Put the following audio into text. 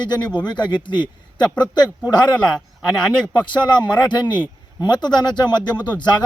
ज्यांनी भूमिका घेतली त्या प्रत्येक पुढाऱ्याला आणि अनेक पक्षाला मराठ्यांनी मतदानाच्या माध्यमातून जागा.